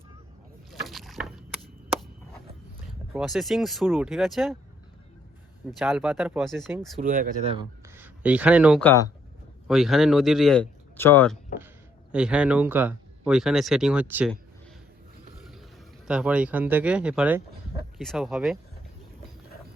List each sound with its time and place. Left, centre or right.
0.7 s rowboat: centre
3.1 s speech: centre
5.8 s speech: centre
7.0 s speech: right
7.9 s speech: centre
8.8 s speech: centre
12.1 s speech: centre
16.0 s speech: centre